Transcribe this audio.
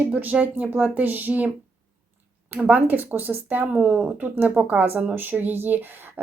Бюджетні платежі. Банківську систему тут не показано, що її